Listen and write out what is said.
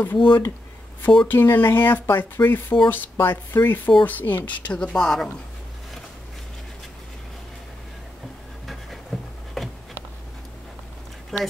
Of wood, 14.5 by 3/4 by 3/4 inch to the bottom. Place